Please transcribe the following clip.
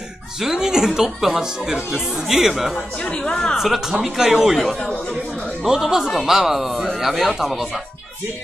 12年トップ走ってるってすげえな。よりは、それは神回多いわ。ノートパソコン、まあまあまあ、やめよう、卵さん。